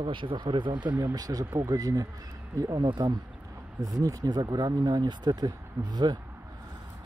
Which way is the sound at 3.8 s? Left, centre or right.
Right.